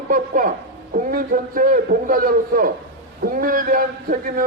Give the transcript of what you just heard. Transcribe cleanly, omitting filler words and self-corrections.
헌법과 국민 전체의 봉사자로서 국민에 대한 책임을.